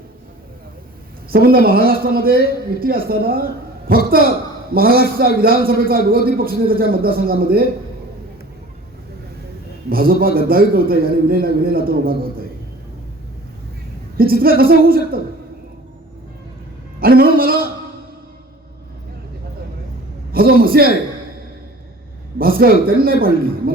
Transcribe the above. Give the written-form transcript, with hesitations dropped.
संबंध महाराष्ट्रामध्ये युती असताना फक्त महाराष्ट्राच्या विधानसभेचा विरोधी पक्षनेत्याच्या मतदारसंघामध्ये भाजपा गद्दारी करत आहे आणि विनय विनय नातन उभा करत आहे. हे चित्र कसं होऊ शकतं? आणि म्हणून मला हा जो मसी आहे भास्कर, त्यांनी नाही पाडली.